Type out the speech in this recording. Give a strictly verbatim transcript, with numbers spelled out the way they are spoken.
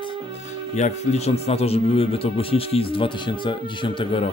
Jak licząc na to, że byłyby to głośniczki z dwa tysiące dziesiątego roku.